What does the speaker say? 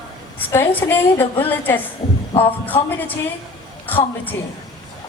Strengthening the Villages of Community Committee.